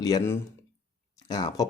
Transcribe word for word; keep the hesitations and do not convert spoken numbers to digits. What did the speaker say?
เหรียญ อ่าพ่อ